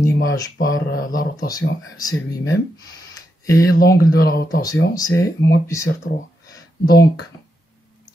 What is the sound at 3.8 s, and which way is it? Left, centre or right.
Speech, left.